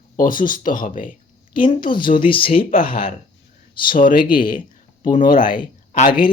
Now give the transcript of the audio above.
অসুস্থ হবে। কিন্তু যদি সেই পাহাড় সরে গিয়ে পুনরায় আগের